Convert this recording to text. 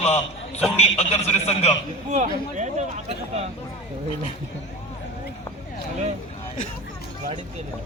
जोडी अगरसुरे संघ.